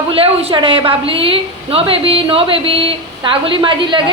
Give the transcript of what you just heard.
बाबू लय हुशार आहे. Babli, no baby, no baby. तागुली माझी लगेच.